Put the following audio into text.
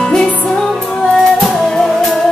Be somewhere.